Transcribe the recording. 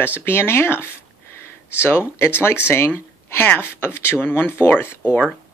Recipe in half. So it's like saying half of 2 1/4, or